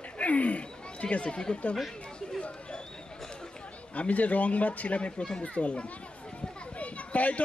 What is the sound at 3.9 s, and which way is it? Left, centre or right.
A child's voice, left.